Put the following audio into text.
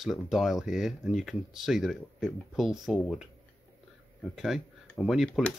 Little dial here, and you can see that it will pull forward. Okay, and when you pull it